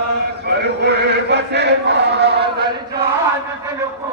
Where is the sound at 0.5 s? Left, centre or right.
Right.